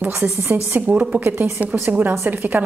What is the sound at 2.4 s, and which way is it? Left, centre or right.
Speech, right.